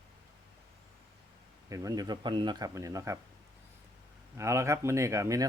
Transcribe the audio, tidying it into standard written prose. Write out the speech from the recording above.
เป็นวันหยุดพักผ่อนนะครับวันนี้เนาะครับ เอาละครับมื้อนี้ก็มีแนว